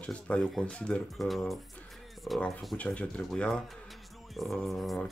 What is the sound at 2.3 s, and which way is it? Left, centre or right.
Speech, centre.